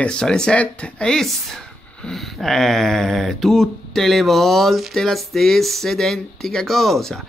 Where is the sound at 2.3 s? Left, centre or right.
Centre.